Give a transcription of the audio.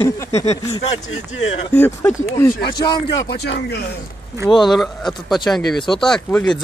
Кстати, идея. Пачанга, пачанга. Вон этот пачанга весь. Вот так выглядит.